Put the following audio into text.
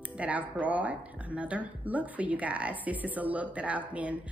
That I've brought another look for you guys. This is a look that I've been